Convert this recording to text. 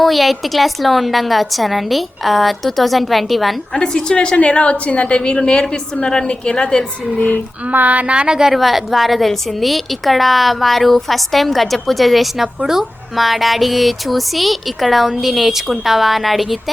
8th క్లాస్లో ఉండంగా వచ్చానండి, 2021. అంటే సిచ్యువేషన్ ఎలా వచ్చింది? అంటే వీళ్ళు నేర్పిస్తున్నారని నీకు ఎలా తెలిసింది? మా నాన్నగారి ద్వారా తెలిసింది. ఇక్కడ వారు ఫస్ట్ టైం గజ పూజ చేసినప్పుడు మా డాడీ చూసి ఇక్కడ ఉంది నేర్చుకుంటావా అని అడిగితే.